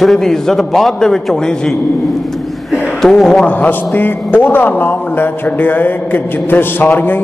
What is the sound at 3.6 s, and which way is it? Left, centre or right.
A man's voice, left.